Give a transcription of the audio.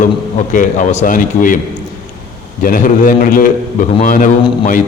ഒക്കെ അവസാനിക്കുകയും ജനഹൃദയങ്ങളിൽ ബഹുമാനവും.